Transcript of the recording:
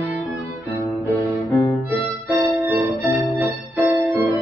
(no speech)